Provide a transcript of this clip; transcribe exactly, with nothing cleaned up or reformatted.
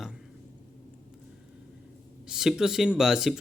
সিপ্রোসিন বা।